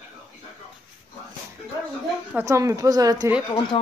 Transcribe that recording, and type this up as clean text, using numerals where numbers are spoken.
Attends, me pose à la télé pour entendre.